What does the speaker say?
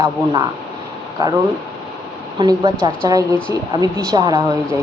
যাব না, কারণ অনেকবার চার চাকায় গেছি, আমি দিশাহারা হয়ে যাই।